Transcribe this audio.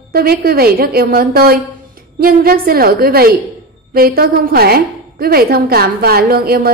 Tôi biết quý vị rất yêu mến tôi, nhưng rất xin lỗi quý vị vì tôi không khỏe. Quý vị thông cảm và luôn yêu mến.